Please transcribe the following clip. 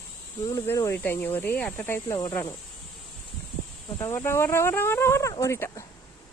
3 பேர் ஓடிட்டாங்க. ஒரே அட்ட டயத்தில் ஓடுறாங்க. ஓடுறான் ஓடுறான் ஓடுறான் ஓடுறான் ஓடுறான் ஓடுறான், ஓடிட்டான்.